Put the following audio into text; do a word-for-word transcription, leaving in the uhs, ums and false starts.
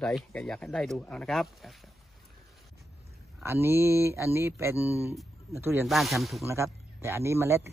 สัยก็อยากให้ได้ดูเอานะครับ อันนี้อันนี้เป็น ทุเรียนบ้านชำถุงนะครับ แต่อันนี้เมล็ด